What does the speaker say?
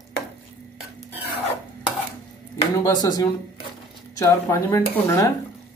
ایہنوں بس اسیں ہن 4-5 منٹ بھننا۔